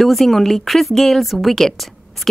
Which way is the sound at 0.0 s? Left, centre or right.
Centre.